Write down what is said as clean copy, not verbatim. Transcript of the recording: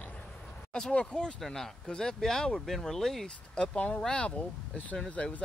I said, well, of course they're not, because FBI would have been released up on arrival as soon as they was